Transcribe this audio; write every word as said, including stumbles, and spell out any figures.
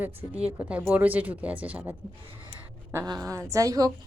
হচ্ছে দিয়ে কোথায় বড় যে ঢুকে আছে সারাদিন। যাই হোক।